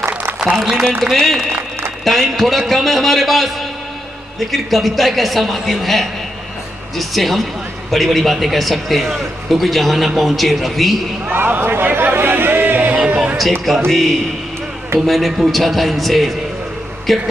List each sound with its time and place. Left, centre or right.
1.1 s a man's voice: centre
11.2 s speech: right
13.1 s a sound: right
13.7 s a man's voice: centre